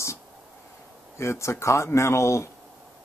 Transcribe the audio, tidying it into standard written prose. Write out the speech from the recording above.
It's a Continental.